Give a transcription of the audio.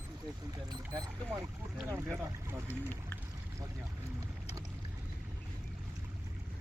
Correct മണിക്കൂർ.